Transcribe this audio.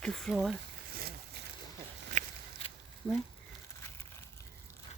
Gefroren. ไหม?